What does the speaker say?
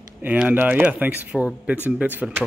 And yeah, thanks for Bitsanbits for